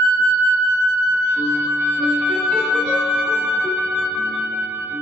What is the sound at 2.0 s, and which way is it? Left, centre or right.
Music, right.